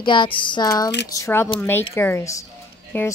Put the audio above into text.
Got some troublemakers. Here's